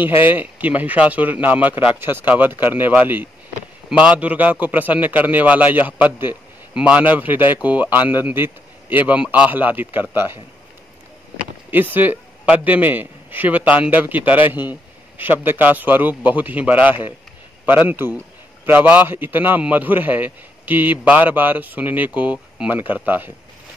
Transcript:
है कि महिषासुर नामक राक्षस का वध करने वाली माँ दुर्गा को प्रसन्न करने वाला यह पद्य मानव हृदय को आनंदित एवं आह्लादित करता है। इस पद्य में शिव तांडव की तरह ही शब्द का स्वरूप बहुत ही बड़ा है, परंतु प्रवाह इतना मधुर है कि बार बार सुनने को मन करता है।